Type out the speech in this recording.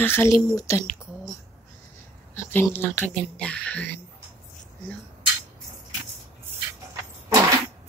Nakalimutan ko ang kanilang kagandahan. No? Oh.